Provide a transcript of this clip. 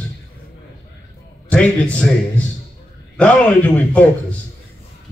David says, not only do we focus,